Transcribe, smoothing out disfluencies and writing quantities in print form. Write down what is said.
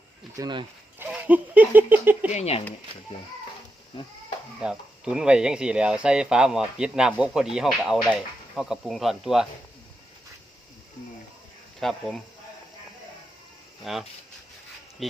อีกจังหน่อย เปี้ยอย่างเนี่ย ครับ ตุนไว้จังซี่แล้ว ใส่ฝาหม้อปิดน้ำบกพอดีเฮาก็เอาได้เฮาก็ปรุงท่อนตัว ครับผม เอา